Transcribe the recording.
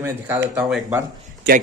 मैं दिखा देता हूँ एक बार क्या।